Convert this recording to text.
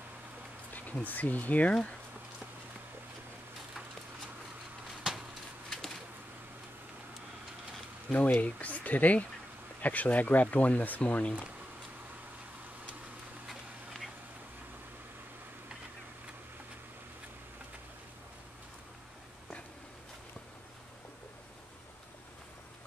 As you can see here, no eggs today. Actually, I grabbed one this morning.